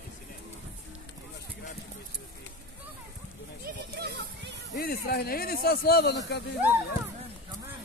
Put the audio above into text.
Idi Strahine, idi sad slobodno kad bi.